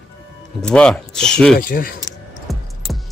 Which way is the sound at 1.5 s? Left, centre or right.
Left.